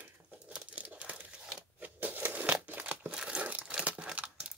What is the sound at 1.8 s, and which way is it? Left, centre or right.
Crushing, right.